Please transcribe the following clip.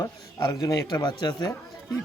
আরেকজনের একটা বাচ্চা আছে। এই।